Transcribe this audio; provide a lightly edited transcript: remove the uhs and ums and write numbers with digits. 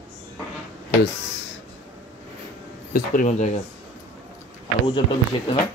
Huge huge পরিমাণ জায়গা আছে। আর ওজনটা বেশি একটা না।